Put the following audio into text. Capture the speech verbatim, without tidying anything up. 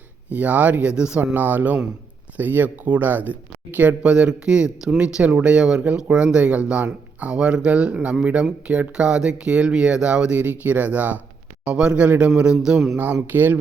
யார் எது சொன்னாலும் செய்யக்கூடாது. கேட்பதற்கு துணிச்சல் உடையவர்கள் குழந்தைகள்தான். அவர்கள் நம்மிடம் கேட்காத கேள்வி ஏதாவது இருக்கிறதா? அவர்களிடமிருந்தும் நாம் கேள்வி.